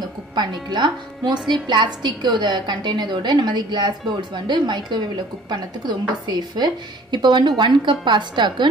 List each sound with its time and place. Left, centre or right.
0.4 s a woman's voice: right